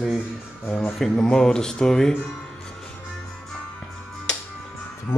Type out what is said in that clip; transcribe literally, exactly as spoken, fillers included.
Um, I think the moral of the story, the